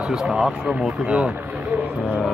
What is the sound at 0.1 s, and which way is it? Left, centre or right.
Speech, centre.